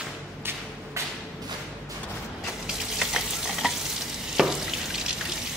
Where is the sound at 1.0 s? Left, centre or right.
Right.